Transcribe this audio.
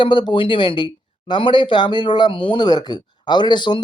Point വേണ്ടി നമ്മുടെ ഫാമിലിയിലുള്ള 3 പേർക്ക് അവരുടെ സ്വന്തം.